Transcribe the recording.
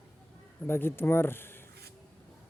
এটা কি তোমার?